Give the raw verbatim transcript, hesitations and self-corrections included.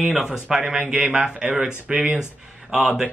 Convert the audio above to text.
Of a Spider-Man game I've ever experienced. Uh, the